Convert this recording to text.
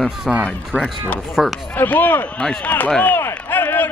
Left side, Drexler to first. Nice play.